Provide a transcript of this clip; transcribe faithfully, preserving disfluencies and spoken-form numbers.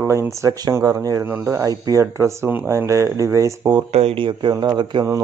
Instruction പറഞ്ഞു തരുന്നുണ്ട്. I P അഡ്രസ്സും അതിന്റെ device port I D ഒക്കെ ഉണ്ട്. അതൊക്കെ ഒന്ന്.